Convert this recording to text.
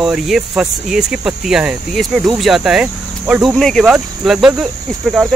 और ये इसकी पत्तियां हैं, तो ये इसमें डूब जाता है और डूबने के बाद लगभग इस प्रकार का।